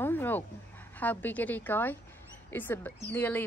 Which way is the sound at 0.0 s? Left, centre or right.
Centre.